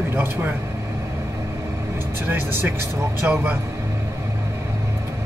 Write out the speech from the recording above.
Maybe not. Today's the 6th of October.